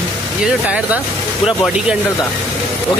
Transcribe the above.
ये जो टायर था पूरा बॉडी के अंडर था। ओके।